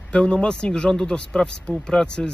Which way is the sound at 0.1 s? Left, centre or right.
Centre.